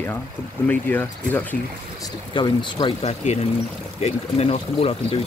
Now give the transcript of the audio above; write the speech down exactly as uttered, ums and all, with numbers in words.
The, the media is actually going straight back in, and getting, and then I can, all I can do is